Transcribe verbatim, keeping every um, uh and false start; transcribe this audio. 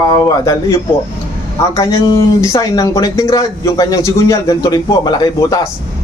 Dahil yun po, ang kanyang design ng connecting rod, yung kanyang sigunyal, ganito rin po, malaki butas.